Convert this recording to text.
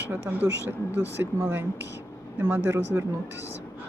Там дуже, досить маленький, нема де розвернутися.